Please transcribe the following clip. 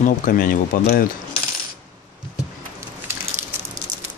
Кнопками они выпадают.